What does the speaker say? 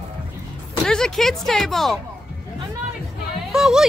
There's a kids table. I'm not a kid. But will